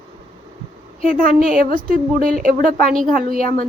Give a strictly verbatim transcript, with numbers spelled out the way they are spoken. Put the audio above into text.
हे धान्य व्यवस्थित बुडेल एवढं पाणी घालूया.